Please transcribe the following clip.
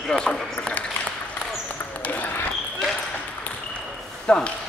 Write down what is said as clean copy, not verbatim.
Przepraszam, trochę. Tam.